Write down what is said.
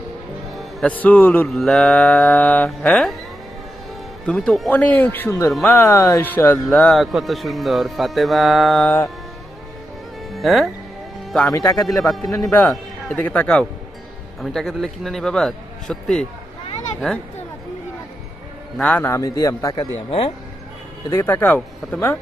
রাসূলুল্লাহ। হ্যাঁ, তুমি তো অনেক সুন্দর, মাশাআল্লাহ, কত সুন্দর ফাতেমা। হ্যাঁ, তো আমি টাকা দিলে ভাত কিনে নিবা? এদিকে তাকাও, আমি টাকা দিলে কিনে নিবা ভাত? সত্যি? হ্যাঁ, না না, আমি দিয়াম, টাকা দিয়াম। হ্যাঁ, এদিকে তাকাও ফাতেমা।